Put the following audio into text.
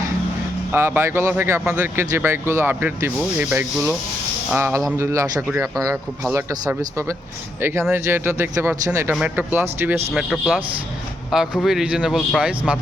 বাইকওয়ালা থেকে আপনাদেরকে যে বাইকগুলো আপডেট দিব, এই বাইকগুলো আলহামদুলিল্লাহ আশা করি আপনারা খুব ভালো একটা সার্ভিস পাবেন। এখানে যে এটা দেখতে পাচ্ছেন, এটা metro plus, TVS metro plus, খুবই রিজনেবল প্রাইস।